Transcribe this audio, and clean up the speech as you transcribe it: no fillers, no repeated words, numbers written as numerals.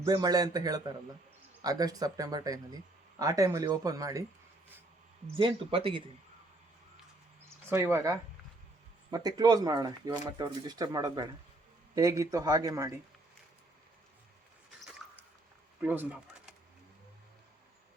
ಗುಬ್ಬೆ ಮಳೆ ಅಂತ ಹೇಳ್ತಾರಲ್ಲ, ಆಗಸ್ಟ್ ಸೆಪ್ಟೆಂಬರ್ ಟೈಮಲ್ಲಿ, ಆ ಟೈಮಲ್ಲಿ ಓಪನ್ ಮಾಡಿ ಜೇನುತುಪ್ಪ ತೆಗಿತೀನಿ. ಸೊ ಇವಾಗ ಮತ್ತೆ ಕ್ಲೋಸ್ ಮಾಡೋಣ. ಇವಾಗ ಮತ್ತೆ ಅವ್ರಿಗೆ ಡಿಸ್ಟರ್ಬ್ ಮಾಡೋದು ಬೇಡ. ಹೇಗಿತ್ತು ಹಾಗೆ ಮಾಡಿ ಕ್ಲೋಸ್ ಮಾಡೋಣ.